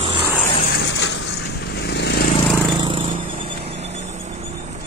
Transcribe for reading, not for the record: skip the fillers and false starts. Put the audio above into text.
(no speech)